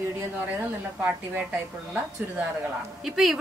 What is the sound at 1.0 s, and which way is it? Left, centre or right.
Speech, centre.